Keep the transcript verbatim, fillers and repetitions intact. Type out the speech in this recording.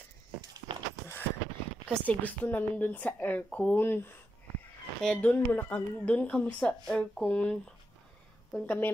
Kasi gusto namin dun sa aircon. Kaya dun muna kami, dun kami sa aircon. Dun kami.